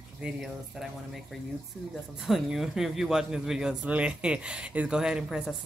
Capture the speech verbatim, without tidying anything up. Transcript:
Videos that I want to make for YouTube. That's what I'm telling you. If you're watching this video, is go ahead and press that.